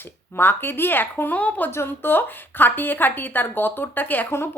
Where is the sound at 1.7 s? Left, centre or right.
Left.